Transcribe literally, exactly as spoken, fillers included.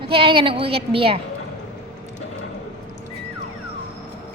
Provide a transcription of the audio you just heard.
Okay, I'm gonna go get beer.